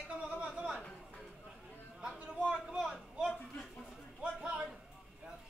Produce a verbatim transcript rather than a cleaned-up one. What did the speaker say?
Come on, come on, come on. Back to the work, come on. Work. Work hard. Yeah.